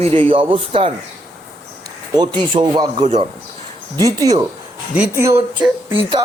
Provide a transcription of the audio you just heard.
এই অবস্থান অতি সৌভাগ্যজনক। দ্বিতীয় হচ্ছে পিতা।